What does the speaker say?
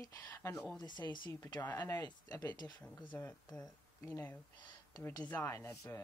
And all they say is Superdry. I know it's a bit different because they're you know, they're a designer, but.